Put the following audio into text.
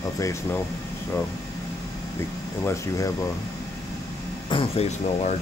A face mill. So unless you have a face mill large.